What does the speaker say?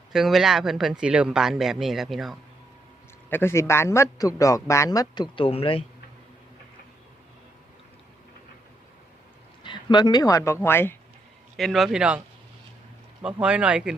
ถึงเวลาเพิ่น เพิ่นสิเริ่มบานแบบนี้แล้วพี่น้อง แล้วก็สิบานหมดทุกดอก บานหมดทุกตูมเลย เบิ่งมีฮอดบักหอย เห็นบ่พี่น้อง บักหอยน้อยขึ้น